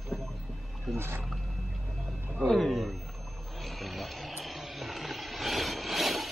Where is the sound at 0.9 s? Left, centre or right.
Right.